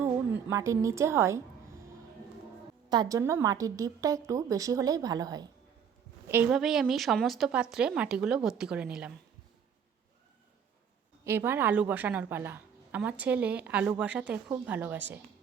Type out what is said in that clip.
মাটির নিচে হয়, তার জন্য মাটির ডিপটা একটু বেশি হলেই ভালো হয়। এইভাবেই আমি সমস্ত পাত্রে মাটিগুলো ভর্তি করে নিলাম। এবার আলু বসানোর পালা। আমার ছেলে আলু বসাতে খুব ভালোবাসে।